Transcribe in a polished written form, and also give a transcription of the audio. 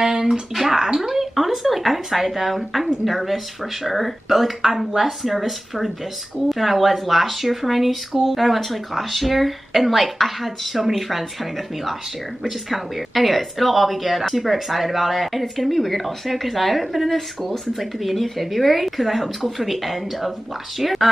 And yeah, I'm really, honestly, like, I'm excited though. I'm nervous for sure, but like I'm less nervous for this school than I was last year for my new school that I went to like last year. And like I had so many friends coming with me last year, which is kind of weird. Anyways, it'll all be good. I'm super excited about it. And it's gonna be weird also because I haven't been in this school since like the beginning of February because I homeschooled for the end of last year.